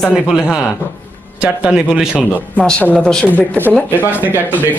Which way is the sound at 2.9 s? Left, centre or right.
Centre.